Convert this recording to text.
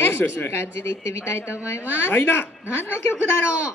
面白いですね。感じでいってみたいと思います。はいな。何の曲だろう。